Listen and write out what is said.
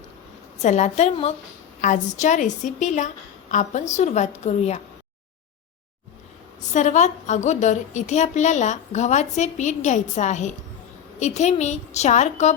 चला तर मग आजच्या रेसिपीला आपण सुरुवात करूया. सर्वात अगोदर इथे आपल्याला गव्हाचे पीठ घ्यायचं आहे. इथे मी 4 कप.